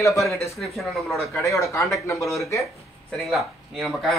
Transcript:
கீழே பாருங்க, டிஸ்கிரிப்ஷனில் நம்மளோட கடையோட கான்டாக்ட் நம்பர் இருக்கு. சரிங்களா? நீங்கள் நம்ம